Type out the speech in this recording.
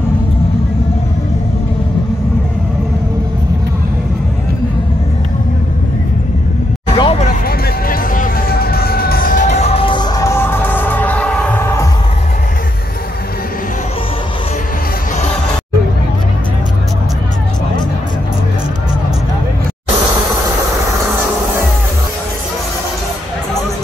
Ich glaube, das war mit irgendwas.